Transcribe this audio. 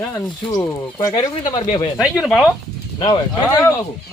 અને શું કોઈ કર્યું કે નહીં તમારે બે ભાઈ? થઈ ગયું ને ભાળો? ના હોય, કઈ જાય બાપુ.